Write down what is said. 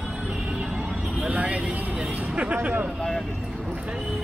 লাগাই দিচ্ছি।